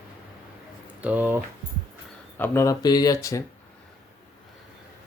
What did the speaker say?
তো আপনারা পেয়ে যাচ্ছেন।